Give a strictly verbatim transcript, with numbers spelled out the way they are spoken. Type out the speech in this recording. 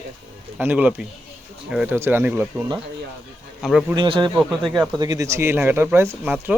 রানী গোলাপি, এটা হচ্ছে রানী গোলাপি ওড়না। আমরা পূর্ণিমা শাড়ির পক্ষ থেকে আপনাদেরকে দিচ্ছি এই লেহেঙ্গাটার প্রাইস মাত্র।